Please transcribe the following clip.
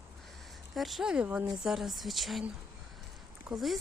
Ржаві вони зараз, звичайно. Колись.